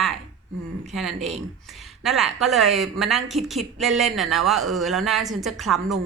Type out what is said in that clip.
แค่นั้นเอง นั่นแหละก็เลยมานั่งคิดคิดเล่นๆนะนะว่าเออแล้วหน้าฉันจะคล้ำลง